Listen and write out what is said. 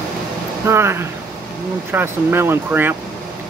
Alright, I'm gonna try some melon cramp.